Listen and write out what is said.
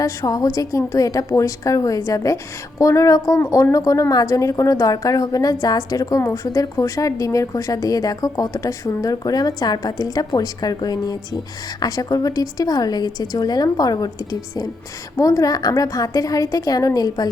সহজে কিন্তু এটা পরিষ্কার হয়ে যাবে। কোনো রকম অন্য কোনো মাজনির কোনো দরকার হবে না। জাস্ট এরকম ওষুধের খোসা আর ডিমের খোসা দিয়ে দেখো কতটা সুন্দর করে আমার চার পাতিলটা পরিষ্কার করে নিয়েছি। আশা করব টিপসটি ভালো লেগেছে। চলে এলাম পরবর্তী টিপসে। বন্ধুরা, আমরা ভাতের হাঁড়িতে কেন নেল পালিশ